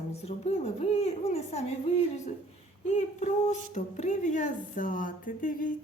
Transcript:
Зробили, вони самі вирізуть і просто прив'язати. Дивіться.